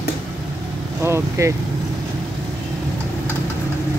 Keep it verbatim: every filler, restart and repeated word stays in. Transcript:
Oke.